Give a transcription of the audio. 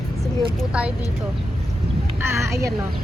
Sige, upo tayo dito. Ah, ayan o.